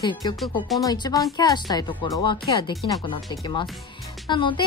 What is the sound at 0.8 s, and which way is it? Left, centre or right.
A woman's voice, centre.